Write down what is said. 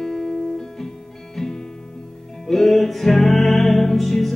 Well, time she's.